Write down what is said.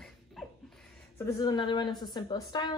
So this is another one. It's a simple styling.